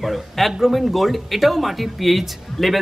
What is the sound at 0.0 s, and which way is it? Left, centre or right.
Speech, centre.